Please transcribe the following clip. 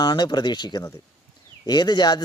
പ്രതീക്ഷിക്കുന്നത്. ഏത് ജാതി.